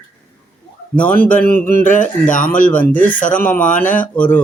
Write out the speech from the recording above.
நோன்பென்ற இந்த அமல் வந்து சிரமமான ஒரு